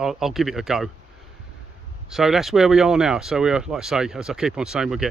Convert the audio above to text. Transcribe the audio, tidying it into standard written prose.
I'll give it a go. So that's where we are now. So we are, like I say, as I keep on saying, we're getting